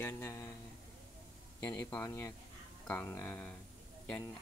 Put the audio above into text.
Trên iPhone nha. Còn trên.